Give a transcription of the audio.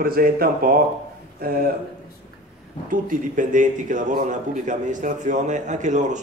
Rappresenta un po' tutti i dipendenti che lavorano nella pubblica amministrazione, anche loro.